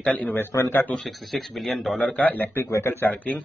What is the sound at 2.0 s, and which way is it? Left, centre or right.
Speech, left.